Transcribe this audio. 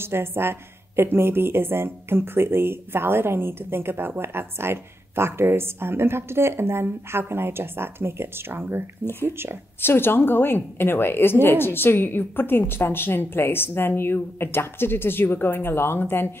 This, that it maybe isn't completely valid. I need to think about what outside factors impacted it, and then how can I adjust that to make it stronger in the future? So it's ongoing in a way, isn't it? So you put the intervention in place, and then you adapted it as you were going along, and then